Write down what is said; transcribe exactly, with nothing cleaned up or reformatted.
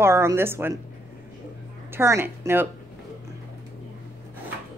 Far on this one. Turn it. Nope.